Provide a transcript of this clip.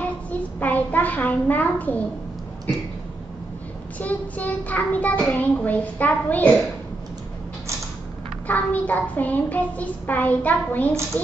Passes by the high mountain. Choo choo, Tommy the train grabs the bridge. Tommy the train passes by the green.